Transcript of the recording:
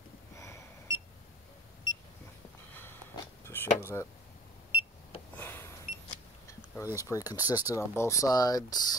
Just shows that everything's pretty consistent on both sides.